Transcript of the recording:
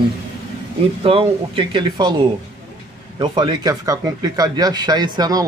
Então, o que que ele falou? Eu falei que ia ficar complicado de achar esse analógico.